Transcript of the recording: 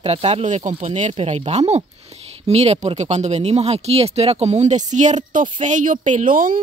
Tratarlo de componer, pero ahí vamos. Mire, porque cuando venimos aquí esto era como un desierto feo, pelón.